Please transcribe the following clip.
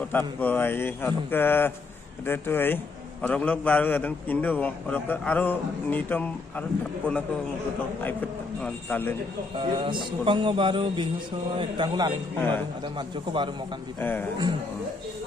Tatpo ai, odokké édé tu ai, odoklok baru édém kindubo, odokké aru nitom aru tatponako mokuto aipé talen. Supak ngo baru Bihu so ektangko lalengkubo baru, édém ajjoko baru mokan bito.